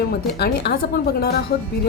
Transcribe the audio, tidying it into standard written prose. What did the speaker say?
मध्ये आणि आज आपण बघणार आहोत बिर्याणी.